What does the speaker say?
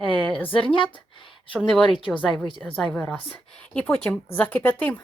зернят, щоб не варити його зайвий раз. І потім закип'ятим.